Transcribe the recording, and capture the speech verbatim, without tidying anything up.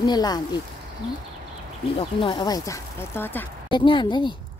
ในลานอีก มีดอกน้อยเอาไว้จ้ะไปต่อจ้ะเฮ็ดงานได้นี่